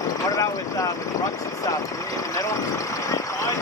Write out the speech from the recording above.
What about with rucks and stuff in the middle?